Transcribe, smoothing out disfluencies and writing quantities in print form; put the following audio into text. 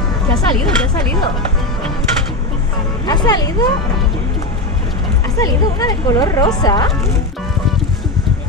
¿Qué ha salido? ¿Qué ha salido? ¿Ha salido? Ha salido una de color rosa.